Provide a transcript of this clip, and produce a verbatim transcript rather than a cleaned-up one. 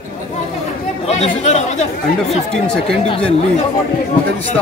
Under fifteen second division league म्हाका दिसता.